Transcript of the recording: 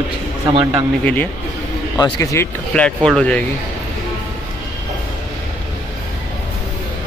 सामान टांगने के लिए, और इसकी seat flat fold हो जाएगी।